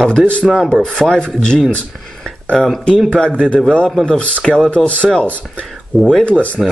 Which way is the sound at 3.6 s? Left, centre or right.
Centre.